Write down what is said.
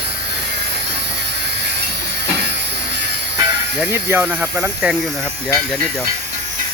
เหลือนิดเดียวนะครับกำลังแต่งอยู่นะครับเหลือนิดเดียว